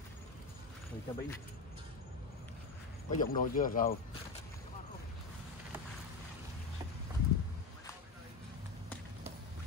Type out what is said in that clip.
Rồi cho bị. Có dụng đồ chưa rồi?